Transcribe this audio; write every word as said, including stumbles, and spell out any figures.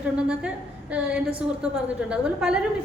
ഉണ്ടെന്നൊക്കെ എന്റെ സുഹൃത്ത് പറഞ്ഞിട്ടുണ്ട്. അതുപോലെ പലരും.